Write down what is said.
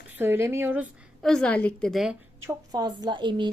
söylemiyoruz. Özellikle de çok fazla emin.